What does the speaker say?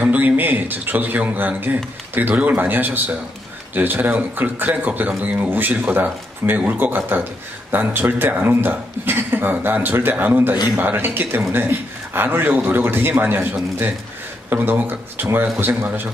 감독님이 저도 기억나는 게 되게 노력을 많이 하셨어요. 이제 촬영 크랭크업 때 감독님은 우실 거다, 분명히 울 것 같다. 난 절대 안 운다. 난 절대 안 운다 이 말을 했기 때문에 안 울려고 노력을 되게 많이 하셨는데 여러분 너무 정말 고생 많으셨고.